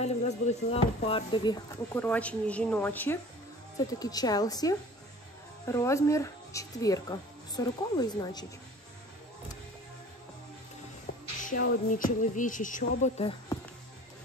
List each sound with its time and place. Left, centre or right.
0.0 s speech: left
2.0 s a woman's voice: centre
11.4 s speech: left